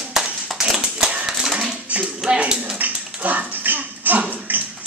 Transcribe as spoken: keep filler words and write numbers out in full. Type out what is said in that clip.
Eight, nine, right to the Left. rhythm. One, two.